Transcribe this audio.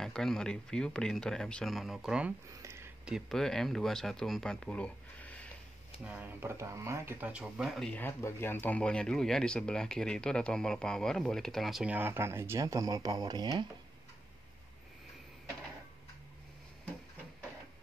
Akan mereview printer Epson Monochrome tipe M2140. Nah, yang pertama kita coba lihat bagian tombolnya dulu ya. Di sebelah kiri itu ada tombol power. Boleh kita langsung nyalakan aja tombol powernya.